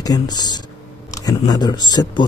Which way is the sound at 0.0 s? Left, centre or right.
Centre.